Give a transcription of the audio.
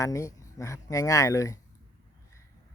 ณนี้นะครับ ง่ายๆเลย